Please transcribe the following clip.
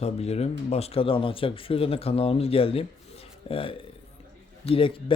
Anlatabilirim. Başka da anlatacak bir şey yok. Zaten kanalımız geldi. Direkt.